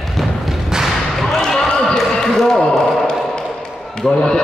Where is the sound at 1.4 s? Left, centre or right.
Centre.